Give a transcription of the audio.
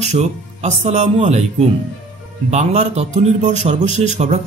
দর্শক, আসসালামু আলাইকুম। বাংলার তথ্যনির্ভর সর্বশেষ খবরাখবর।